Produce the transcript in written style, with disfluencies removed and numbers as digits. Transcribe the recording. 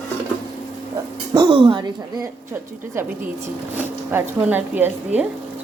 আর এখানে চচ্চড়িটা চাপিয়ে দিয়েছি পাঁচফোড়ন আর পেঁয়াজ দিয়ে।